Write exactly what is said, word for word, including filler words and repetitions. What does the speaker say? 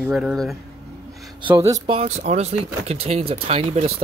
You read earlier. So this box honestly contains a tiny bit of stuff.